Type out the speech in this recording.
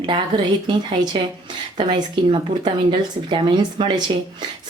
ડાઘ રહિતની થાય છે. તમારી સ્કિનમાં પૂરતા મિનરલ્સ, વિટામિન્સ મળે છે.